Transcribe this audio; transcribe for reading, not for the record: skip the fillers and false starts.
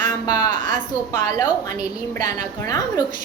આંબા, આસોપાલવ અને લીમડાના ઘણા વૃક્ષો.